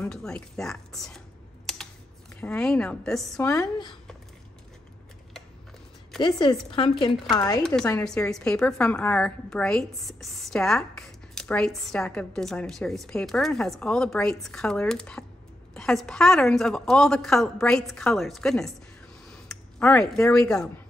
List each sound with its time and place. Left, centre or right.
0.0 s a woman's voice: centre
2.4 s a woman's voice: centre
3.3 s speech: centre
6.1 s speech: centre
8.0 s a woman's voice: centre